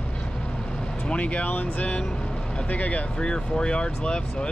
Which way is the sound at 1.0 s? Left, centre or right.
Left.